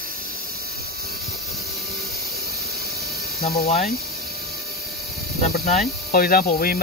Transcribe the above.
Number 1, number 9. For example, we